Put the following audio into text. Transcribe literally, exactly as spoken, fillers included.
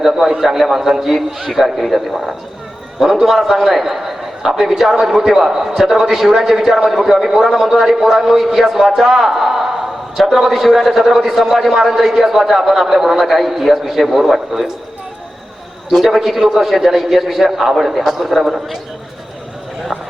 जातो आणि चांगल्या माणसांची शिकार केली जाते महाराज. म्हणून तुम्हाला सांगणं आहे, आपले विचार मजबूत ठेवा. छत्रपती शिवरायांचे विचार मजबूत ठेवा. मी पोरांना म्हणतो, अरे पोरांनो, इतिहास वाचा. छत्रपती शिवरायांचा, छत्रपती संभाजी महाराजांचा इतिहास वाचा. आपण आपल्या पोरांना काय इतिहास विषय बोर वाटतोय? तुमच्यापैकी किती लोक असे आहेत ज्यांना इतिहास विषय आवडते? हात वर करा बरं.